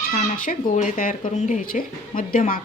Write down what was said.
छान असे गोळे तयार करून घ्यायचे मध्यम.